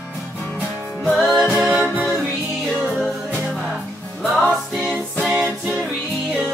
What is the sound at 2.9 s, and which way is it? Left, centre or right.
Music, centre.